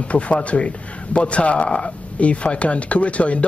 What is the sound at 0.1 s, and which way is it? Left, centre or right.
A man's voice, left.